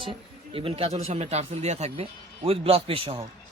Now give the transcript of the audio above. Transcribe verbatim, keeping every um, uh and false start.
Even কাঁচলের সামনে tassel দেওয়া থাকবে with blouse piece সহ।